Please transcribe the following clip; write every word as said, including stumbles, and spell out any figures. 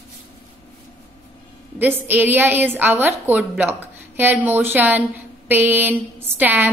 This area is our code block. Here motion, pen, stamp.